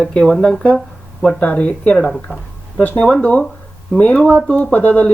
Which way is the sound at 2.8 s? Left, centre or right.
Left.